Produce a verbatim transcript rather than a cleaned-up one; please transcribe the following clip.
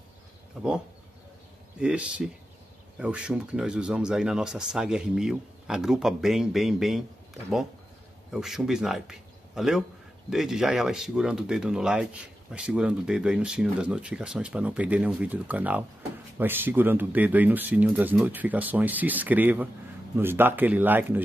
Tá bom? Esse é o chumbo que nós usamos aí na nossa S A G R mil. Agrupa bem, bem, bem, tá bom? É o chumbo Snipe. Valeu? Desde já, já vai segurando o dedo no like, vai segurando o dedo aí no sininho das notificações para não perder nenhum vídeo do canal. Vai segurando o dedo aí no sininho das notificações, se inscreva, nos dá aquele like, nos